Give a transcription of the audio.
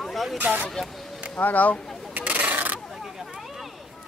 Ở đâu?